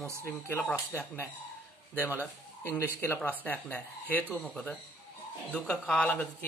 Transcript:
මුස්ලිම් කියලා ප්‍රශ්නයක් නැහැ. දෙමළ ඉංග්‍රීසි කියලා ප්‍රශ්නයක් නැහැ. හේතුව මොකද? දුක කා ළඟද?